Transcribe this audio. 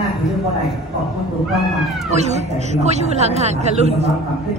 ผู้อยู่หลังฮ้านก็ลุ้น